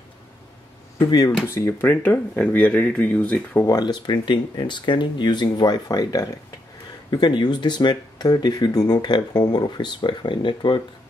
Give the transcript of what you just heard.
You should be able to see your printer, and we are ready to use it for wireless printing and scanning using Wi-Fi Direct. You can use this method if you do not have home or office Wi-Fi network.